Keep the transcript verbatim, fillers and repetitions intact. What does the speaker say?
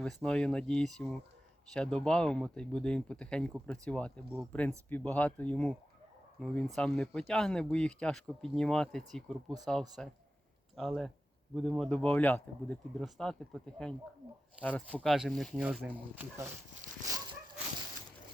Весною, надіюсь, йому ще додамо, та й буде він потихеньку працювати, бо в принципі багато йому, ну, він сам не потягне, бо їх тяжко піднімати, ці корпуса, все. Але будемо додавати, буде підростати потихеньку. Зараз покажемо, як в нього зиму. Виключаю.